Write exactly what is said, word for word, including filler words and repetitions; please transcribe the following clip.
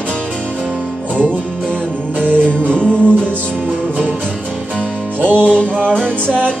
Old men may rule this world, hold hearts at